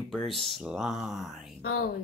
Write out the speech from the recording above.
Super slime. Oh.